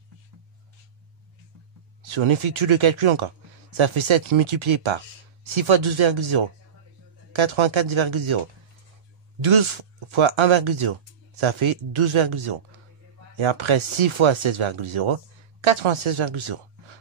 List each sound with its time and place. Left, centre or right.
2.0 s speech: right
9.4 s speech: right